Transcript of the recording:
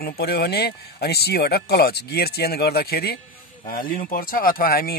पर्यो भने, अनि सीबाट clutch gear change गर्दाखेरि लिनुपर्छ अथवा हामी।